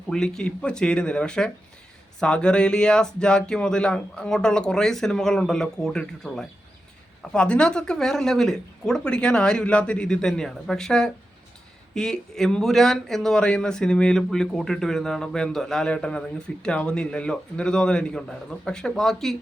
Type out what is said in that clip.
പുള്ളിക്ക് ഇപ്പോൾ ചേരുന്നില്ല. പക്ഷേ സാഗർ ഏലിയാസ് ജാക്കി മുതൽ അങ്ങോട്ടുള്ള കുറേ സിനിമകളുണ്ടല്ലോ കോട്ടിട്ടിട്ടുള്ളത്. അപ്പോൾ അതിനകത്തൊക്കെ വേറെ ലെവല്, കൂടെ പിടിക്കാൻ ആരും ഇല്ലാത്ത രീതിയിൽ തന്നെയാണ്. പക്ഷേ ഈ എമ്പുരാൻ എന്ന് പറയുന്ന സിനിമയിൽ പുള്ളി കോട്ടിട്ട് വരുന്ന കാണുമ്പോൾ എന്തോ ലാലേട്ടൻ അതങ്ങ് ഫിറ്റ് ആവുന്നില്ലല്ലോ എന്നൊരു തോന്നൽ എനിക്കുണ്ടായിരുന്നു. പക്ഷേ ബാക്കി